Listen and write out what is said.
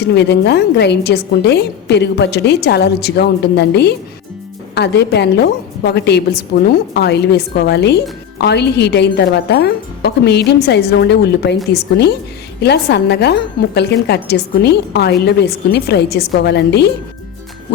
విధంగా గ్రైండ్ చేసుకుంటే పెరుగు పచ్చడి చాలా రుచిగా ఉంటుందండి. అదే ప్యాన్లో 1 table spoon oil వేసుకోవాలి. ఆయిల్ హీట్ అయిన తర్వాత ఒక మీడియం సైజులో ఉండే ఉల్లిపాయని తీసుకుని ఇలా సన్నగా ముక్కల కింద కట్ చేసుకుని ఆయిల్లో వేసుకుని ఫ్రై చేసుకోవాలండి.